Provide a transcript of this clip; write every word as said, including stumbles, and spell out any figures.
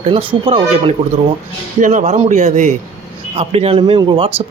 அப்படின்னா சூப்பராக ஓகே பண்ணி கொடுத்துருவோம். இல்லைன்னா வர முடியாது அப்படின்னாலுமே உங்கள் வாட்ஸ்அப்.